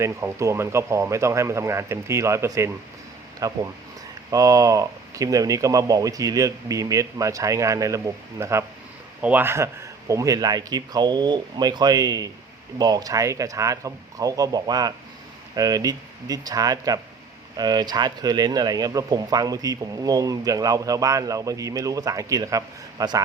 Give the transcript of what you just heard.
ของตัวมันก็พอไม่ต้องให้มันทำงานเต็มที่ 100%ครับผม ก็คลิปในวันนี้ก็มาบอกวิธีเลือก BMS มาใช้งานในระบบนะครับ เพราะว่าผมเห็นหลายคลิปเขาไม่ค่อยบอกใช้กับชาร์จเขาก็บอกว่า discharge กับ charge current อะไรเงี้ยแล้วผมฟังบางทีผมงงอย่างเราชาวบ้านเราบางทีไม่รู้ภาษาอังกฤษหรอกครับ ภาษา